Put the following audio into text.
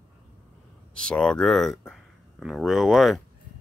It's all good in a real way.